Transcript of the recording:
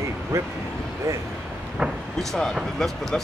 They ripping it. Yeah. Which side? The left.